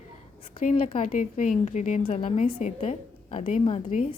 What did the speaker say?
ஸ்க்ரீனில் காட்டியிருக்கிற இன்க்ரீடியன்ட்ஸ் எல்லாமே சேர்த்து அதே மாதிரி.